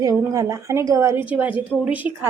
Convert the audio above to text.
घेऊन घाला आणि गवारीची भाजी थोडीशी.